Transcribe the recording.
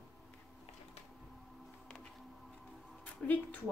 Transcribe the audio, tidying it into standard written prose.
Victoire.